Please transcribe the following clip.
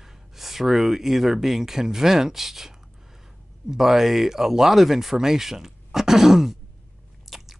through either being convinced by a lot of information.